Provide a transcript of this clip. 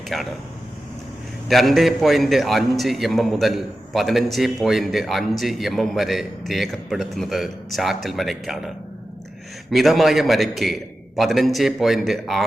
2.5 mm മുതൽ 15.5 mm വരെ രേഖപ്പെടുത്തുന്നത് ചാറ്റൽ മഴയ്ക്കാണ്. മിതമായ മഴയ്ക്ക് 15.